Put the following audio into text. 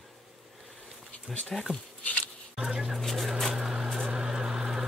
And I stack them.